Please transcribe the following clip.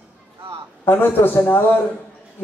A nuestro senador.